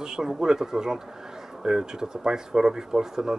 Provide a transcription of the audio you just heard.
Zresztą w ogóle to, co rząd, czy to, co państwo robi w Polsce, no.